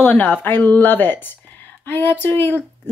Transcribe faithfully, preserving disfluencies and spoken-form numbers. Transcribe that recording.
Enough. I love it. I absolutely